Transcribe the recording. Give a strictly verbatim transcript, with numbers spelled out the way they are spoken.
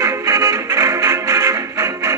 (no speech)